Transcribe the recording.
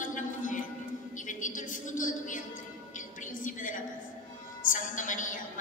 Las mujeres, y bendito el fruto de tu vientre, el príncipe de la paz. Santa María,